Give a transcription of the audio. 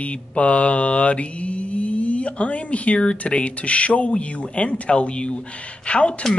Everybody, I'm here today to show you and tell you how to